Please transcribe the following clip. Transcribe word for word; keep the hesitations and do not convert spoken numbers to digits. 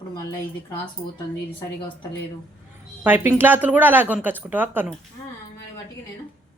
ఇప్పుడు మళ్ళీ ఇది క్రాస్ పోతుంది, ఇది సరిగా వస్తలేదు. పైపింగ్ క్లాత్లు కూడా అలా కొనుకొచ్చుకుంటావు అక్క నువ్వు? ఆ, మరి వాటికి నేను.